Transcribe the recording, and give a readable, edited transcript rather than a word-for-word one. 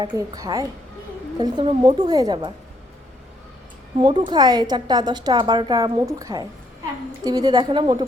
কেউ খায়? তাহলে তোমরা মোটু হয়ে যাবা। মোটু খায় 4টা 10টা 12টা মোটু খায়। টিভিতে দেখো না মোটু।